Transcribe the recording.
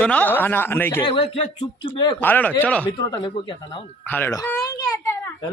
ના, ના, નહીં કે. ચૂપ ચૂપ. હા, લેડો, ચલો. મિત્રો, તમે કોઈ કહેતા ના હો ને. હા, લેડો.